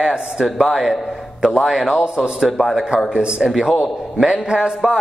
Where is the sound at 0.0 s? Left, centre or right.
Right.